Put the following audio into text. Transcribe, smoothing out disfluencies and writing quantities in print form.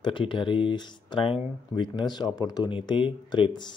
Terdiri dari strength, weakness, opportunity, threats.